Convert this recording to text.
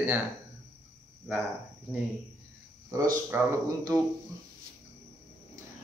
Nah, ini. Terus kalau untuk